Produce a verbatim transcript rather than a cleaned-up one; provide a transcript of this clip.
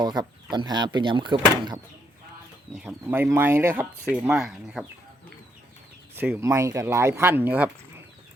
ครับ ปัญหาเป็นหยังคือพังครับ นี่ครับใหม่ๆเลยครับซื้อมานี่ครับ ซื้อใหม่ก็หลายพันอยู่ครับ